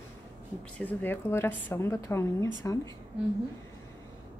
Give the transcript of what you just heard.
Eu preciso ver a coloração da tua unha, sabe? Uhum.